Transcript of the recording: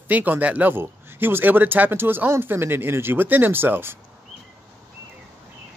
Think on that level. He was able to tap into his own feminine energy within himself.